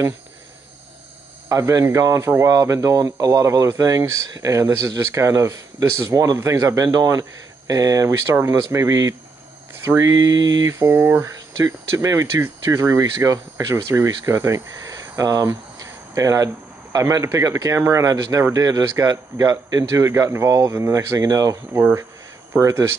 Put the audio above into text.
I've been gone for a while. I've been doing a lot of other things, and this is just kind of, this is one of the things I've been doing. And we started on this maybe 3, 4, 2, maybe 2, 3 weeks ago. Actually, it was 3 weeks ago, I think. And I meant to pick up the camera, and I just never did. I just got into it, got involved, and the next thing you know, we're at this.